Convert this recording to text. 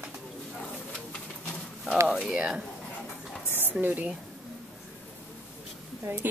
Oh yeah. Snooty.